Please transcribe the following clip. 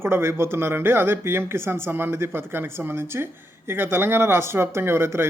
కూడా వేయబోతున్నారండి. అదే PM Kisan Samman Nidhi పథకానికి సంబంధించి ఇక తెలంగాణ రాష్ట్ర వ్యాప్తంగా ఎవరైతే